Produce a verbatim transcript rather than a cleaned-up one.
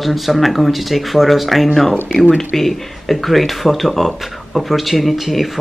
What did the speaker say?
So I'm not going to take photos. I know it would be a great photo op opportunity for.